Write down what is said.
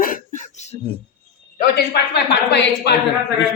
हो, त्याची पाठवाय, पाठवाय, याची पाठवाय.